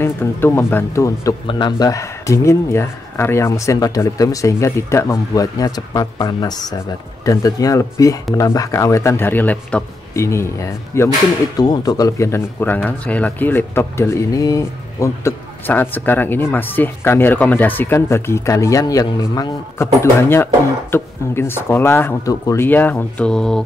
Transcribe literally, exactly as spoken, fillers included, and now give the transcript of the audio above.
Tentu membantu untuk menambah dingin ya area mesin pada laptop ini sehingga tidak membuatnya cepat panas sahabat, dan tentunya lebih menambah keawetan dari laptop ini ya. Ya mungkin itu untuk kelebihan dan kekurangan. Sekali lagi laptop Dell ini untuk saat sekarang ini masih kami rekomendasikan bagi kalian yang memang kebutuhannya untuk mungkin sekolah, untuk kuliah, untuk